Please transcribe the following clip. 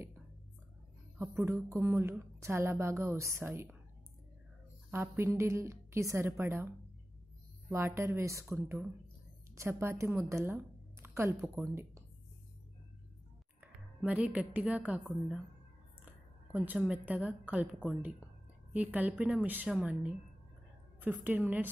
అప్పుడు కొమ్ములు చాలా బాగా వస్తాయి. ఆ పిండికి సరిపడా వాటర్ వేసుకుంటూ చపాతీ ముద్దలా కలుపుకోండి. మరీ గట్టిగా కాకుండా కొంచెం మెత్తగా కలుపుకోండి. ఈ కలిపిన మిశ్రమాన్ని 15 మినిట్స్.